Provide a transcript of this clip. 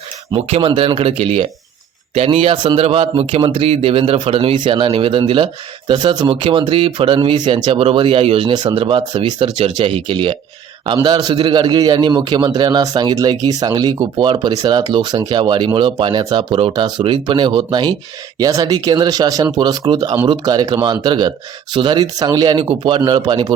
मुख्यमंत्र्यांकडे केली आहे. त्यांनी या संदर्भात मुख्यमंत्री देवेंद्र फडणवीस यांना निवेदन दिलं. तसंच मुख्यमंत्री फडणवीस यांच्याबरोबर या योजनेसंदर्भात सविस्तर चर्चाही केली आहे. आमदार सुधीर गाडगीळ यांनी मुख्यमंत्र्यांना सांगितलंय की सांगली कुपवाड परिसरात लोकसंख्या वाढीमुळे पाण्याचा पुरवठा सुरळीतपणे होत नाही. यासाठी केंद्र शासन पुरस्कृत अमृत कार्यक्रमाअंतर्गत सुधारित सांगली आणि कुपवाड नळ पाणी.